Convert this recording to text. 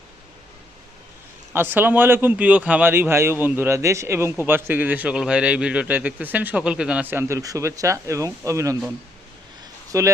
আসসালামু আলাইকুম প্রিয় খামারি ভাই ও বন্ধুরা, দেশ এবং প্রবাস থেকে যে সকল ভাইরা এই ভিডিওটা দেখতেছেন সকলকে জানাচ্ছি আন্তরিক শুভেচ্ছা এবং অভিনন্দন। চলে।